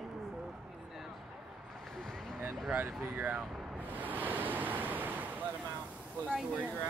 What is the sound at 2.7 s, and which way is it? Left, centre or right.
Waves, right.